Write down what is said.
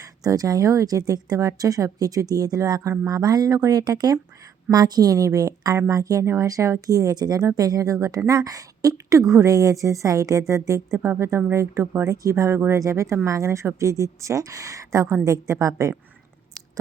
তো যাই হোক, এই যে দেখতে পাচ্ছ সব কিছু দিয়ে দিল। এখন মা ভালো করে এটাকে মাখিয়ে নেবে। আর মাখিয়ে নেওয়ার সময় কী হয়েছে জানো, প্রেশার কুকারটা না একটু ঘুরে গেছে সাইডে, তো দেখতে পাবে তোমরা একটু পরে কিভাবে ঘুরে যাবে। তো মা এখানে সবজি দিচ্ছে, তখন দেখতে পাবে।